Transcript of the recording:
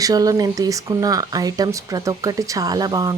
మీషోలో నేను తీసుకున్న ఐటమ్స్ ప్రతి ఒక్కటి చాలా బాగుంటాయి.